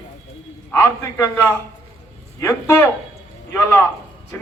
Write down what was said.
ఆర్థికంగా ఎంతో ఇవాళ.